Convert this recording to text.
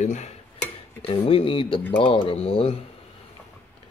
And we need the bottom one.